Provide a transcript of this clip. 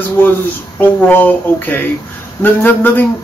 This was overall okay. Nothing.